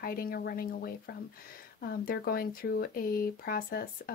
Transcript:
Hiding or running away from. They're going through a process.